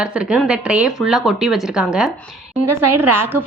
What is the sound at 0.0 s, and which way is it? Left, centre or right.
A woman's voice, centre.